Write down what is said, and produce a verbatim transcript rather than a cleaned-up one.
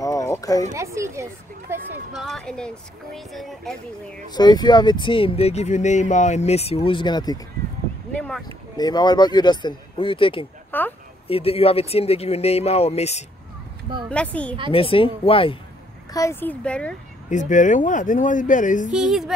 Oh, okay. Messi just puts his ball and then squeezes it everywhere. So if you have a team, they give you Neymar and Messi, who's gonna take? Neymar. Neymar. What about you, Dustin? Who you taking? Huh? If you have a team, they give you Neymar or Messi. Both. Messi. Messi? Why? Cause he's better. He's better. What? Then what is better? Is He, he's better.